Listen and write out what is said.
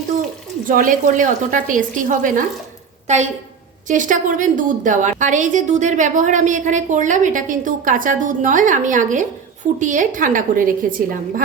কিন্তু জলে করলে অতটা টেস্টি হবে না, তাই চেষ্টা করবেন দুধ দেওয়ার। আর এই যে দুধের ব্যবহার আমি এখানে করলাম, এটা কিন্তু কাঁচা দুধ নয়, আমি আগে ফুটিয়ে ঠান্ডা করে রেখেছিলাম।